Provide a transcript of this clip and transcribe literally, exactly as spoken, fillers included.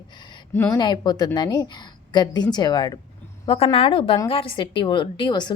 నూనె అయిపోతుందని గద్దించేవాడు. ఒకనాడు బంగారుశెట్టి వడ్డీ వసూలు.